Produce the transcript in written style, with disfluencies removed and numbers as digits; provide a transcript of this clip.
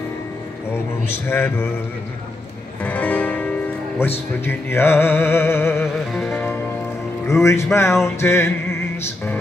Almost heaven, West Virginia, Blue Ridge Mountains.